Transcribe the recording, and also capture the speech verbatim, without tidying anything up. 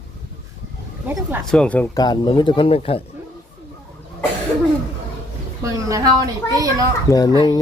ไม่ต้องหลับ ช่วงสงกรานต์มันมีแต่คนเป็นไข้ เบิ่งนะเฮานี่ตี้เนาะ แม่นยัง